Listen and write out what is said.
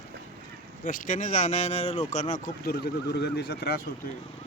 रस्त्याने जाण्या येणाऱ्या लोकांना खूप दुर्गंधीचा त्रास होतोय.